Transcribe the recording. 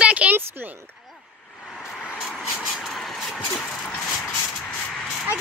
Back handspring.